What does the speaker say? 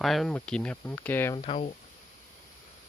ควายมันบ่กิ๋นครับ มันแก่ มันเฒ่า